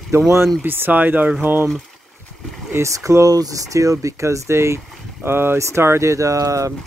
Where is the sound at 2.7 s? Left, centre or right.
Right.